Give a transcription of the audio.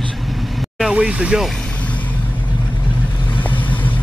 Got ways to go.